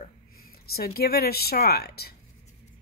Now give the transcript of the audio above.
So give it a shot.